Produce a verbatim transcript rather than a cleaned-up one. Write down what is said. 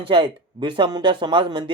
Panchayat Birsa Munda समाज मंदिर.